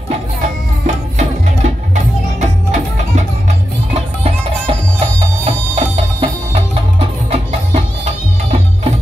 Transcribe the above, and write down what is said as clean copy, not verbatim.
(no speech)